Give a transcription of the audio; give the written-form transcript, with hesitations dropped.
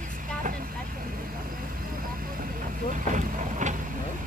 His cat and passion.